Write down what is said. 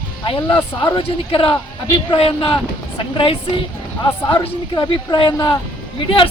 ಆ ಎಲ್ಲ ಸಾರ್ವಜನಿಕರ ಅಭಿಪ್ರಾಯನ ಸಂಗ್ರಹಿಸಿ, ಆ ಸಾರ್ವಜನಿಕರ ಅಭಿಪ್ರಾಯನ.